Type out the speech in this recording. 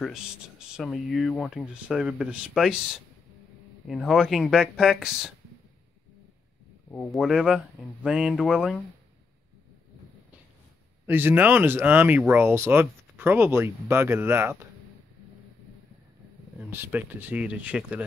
Some of you wanting to save a bit of space in hiking backpacks or whatever, in van dwelling. These are known as army rolls. I've probably buggered it up. Inspector's here to check that I